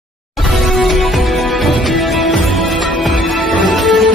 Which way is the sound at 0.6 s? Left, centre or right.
Centre.